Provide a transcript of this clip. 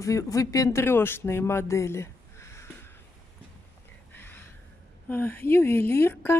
Выпендрежные модели. Ювелирка.